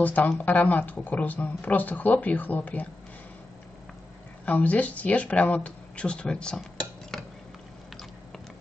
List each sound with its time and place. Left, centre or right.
0.0 s speech: left
4.5 s speech: left